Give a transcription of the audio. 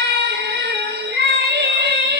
الليل.